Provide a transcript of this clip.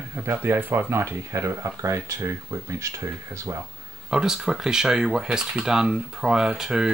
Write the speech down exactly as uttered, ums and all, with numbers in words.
about the A five ninety, how to upgrade to Workbench two as well. I'll just quickly show you what has to be done prior to